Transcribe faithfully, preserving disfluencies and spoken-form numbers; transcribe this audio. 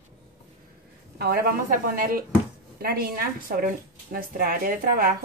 Ahora vamos a poner la harina sobre nuestra área de trabajo.